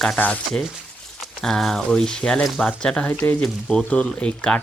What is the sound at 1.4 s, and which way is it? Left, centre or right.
Speech, centre.